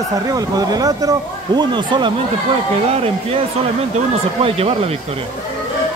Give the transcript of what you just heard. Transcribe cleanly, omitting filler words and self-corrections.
Arriba el cuadrilátero, uno solamente puede quedar en pie, solamente uno se puede llevar la victoria.